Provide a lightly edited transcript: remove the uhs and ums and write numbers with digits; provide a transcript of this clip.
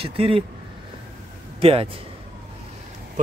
4, 5.